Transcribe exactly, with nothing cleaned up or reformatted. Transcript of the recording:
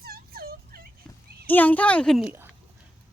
อีหยังทางนั้นขึ้นอีก